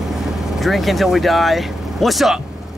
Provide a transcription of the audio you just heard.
Drink until we die. What's up?